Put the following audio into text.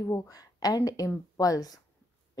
वो and impulse.